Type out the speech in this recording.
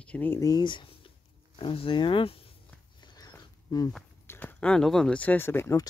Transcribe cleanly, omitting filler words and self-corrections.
You can eat these as they are. I love them. They taste a bit nutty.